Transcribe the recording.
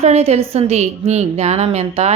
తెలుస్తుంది నీ జ్ఞానం ఎంత.